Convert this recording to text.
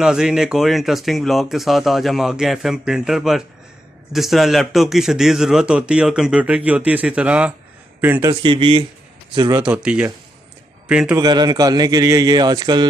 नाज़रीन, एक और इंटरेस्टिंग ब्लॉग के साथ आज हम आ गए हैं FM printer पर। जिस तरह लैपटॉप की शदीद ज़रूरत होती है और कंप्यूटर की होती है, इसी तरह प्रिंटर्स की भी ज़रूरत होती है। प्रिंट वगैरह निकालने के लिए ये आजकल।